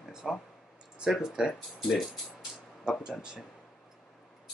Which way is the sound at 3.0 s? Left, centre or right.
Centre.